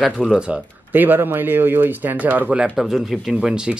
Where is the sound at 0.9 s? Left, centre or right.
Right.